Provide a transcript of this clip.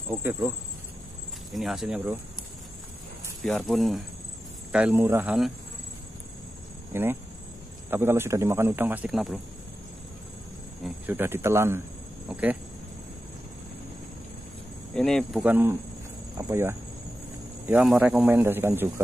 Oke bro, ini hasilnya bro. Biarpun kail murahan ini, tapi kalau sudah dimakan udang pasti kena bro. Ini sudah ditelan. Oke, ini bukan apa ya, ya merekomendasikan juga.